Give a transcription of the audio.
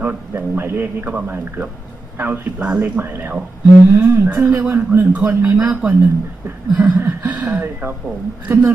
อย่างหมายเลขนี่ก็ประมาณเกือบ 90 ล้านเลขหมายแล้ว ซึ่งเรียกว่าหนึ่งคนมีมากกว่าหนึ่ง ใช่ครับผม จำนวน